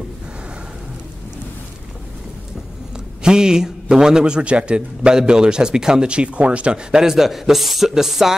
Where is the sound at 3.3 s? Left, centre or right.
Centre.